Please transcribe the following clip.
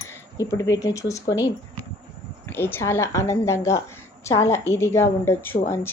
ఇప్పుడు వీటిని చూసుకొని చాలా ఆనందంగా చాలా ఇదిగా ఉండొచ్చు అని.